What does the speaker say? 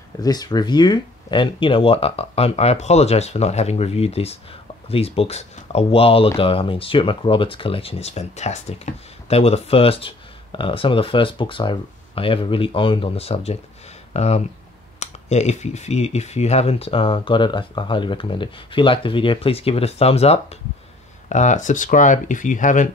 This review, and you know what, I apologize for not having reviewed these books a while ago. I mean, Stuart MacRoberts' collection is fantastic. They were the first, some of the first books I ever really owned on the subject. Yeah, if you haven't got it, I highly recommend it. If you like the video, please give it a thumbs up. Subscribe if you haven't.